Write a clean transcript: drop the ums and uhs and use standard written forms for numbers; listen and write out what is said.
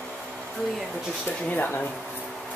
Oh yeah. Stretch your hand out, Nanny.